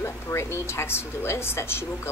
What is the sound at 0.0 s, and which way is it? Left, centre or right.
A woman's voice, left.